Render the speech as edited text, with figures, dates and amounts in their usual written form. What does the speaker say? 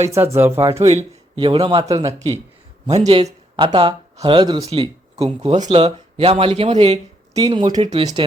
जळफळाट होईल एवढं मात्र नक्की. म्हणजेच आता हळद रुसली कुंकू हसलं या मालिकेमध्ये तीन मोठे ट्विस्ट.